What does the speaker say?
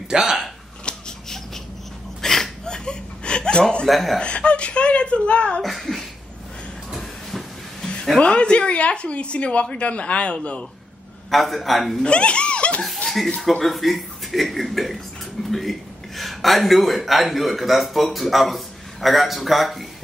Done. Don't laugh. I'm trying not to laugh. What was your reaction when you seen her walking down the aisle, though? I said, I know she's going to be sitting next to me. I knew it. I knew it because I spoke to, I got too cocky.